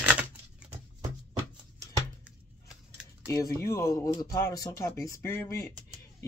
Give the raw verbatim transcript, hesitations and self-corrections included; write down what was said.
If you was a part of some type of experiment,